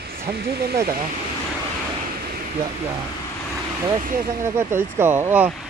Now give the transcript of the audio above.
30年前かな。いや、駄菓子屋さんがなくなったらいつかは。